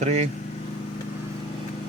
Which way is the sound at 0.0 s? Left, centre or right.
Right.